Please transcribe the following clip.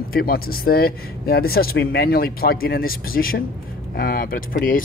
Fit once it's there. Now this has to be manually plugged in in this position, but it's pretty easy.